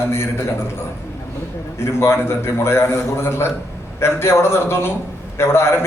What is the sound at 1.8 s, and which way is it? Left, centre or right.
A man's voice, left.